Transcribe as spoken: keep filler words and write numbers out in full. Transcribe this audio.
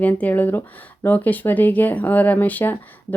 ಅಂತ ಹೇಳಿದ್ರು. ಲೋಕೇಶ್ವರಿಗೆ ರಮೇಶ.